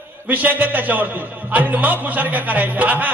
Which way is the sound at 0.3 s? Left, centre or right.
Right.